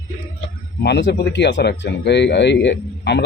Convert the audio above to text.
মানুষের প্রতি কি আশা রাখছেন? আমরা।